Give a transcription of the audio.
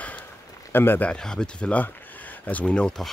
Amma ba'd, habibti fillah, as we know,